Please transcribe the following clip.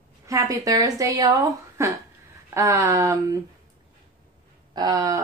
Happy Thursday, y'all.